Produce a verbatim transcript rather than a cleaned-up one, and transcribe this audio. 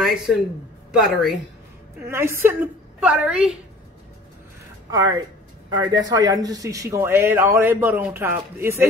Nice and buttery. Nice and buttery. All right. All right, that's how y'all need to see. She gonna add all that butter on top. It's